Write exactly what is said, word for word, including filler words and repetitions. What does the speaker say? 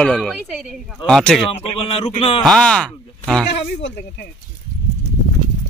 लो लो। वही सही रहेगा। हाँ ठीक है, हमको बोलना रुकना। हाँ हाँ हम ही बोल देंगे।